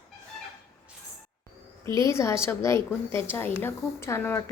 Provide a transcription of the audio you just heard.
Please हा शब्द ऐकून त्याच्या आईला खूप छान वाटलं.